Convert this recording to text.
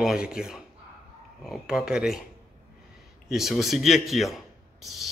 Longe aqui, ó. Opa, pera aí. Isso, eu vou seguir aqui, ó.